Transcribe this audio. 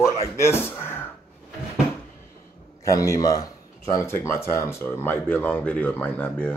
Like this. Kind of need my, trying to take my time, so it might be a long video, it might not be.